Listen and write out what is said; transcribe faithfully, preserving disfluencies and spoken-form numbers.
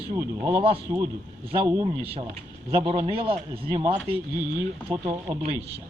Суду, голова суду заумнічала, заборонила знімати її фотообличчя.